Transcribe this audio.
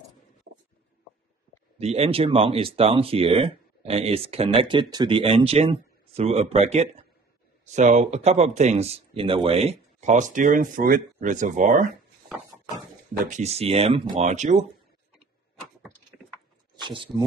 The engine mount is down here and is connected to the engine through a bracket. So a couple of things in the way. Power steering fluid reservoir, the PCM module. Just move.